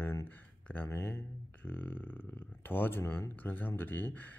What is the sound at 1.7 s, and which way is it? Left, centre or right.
Speech, left.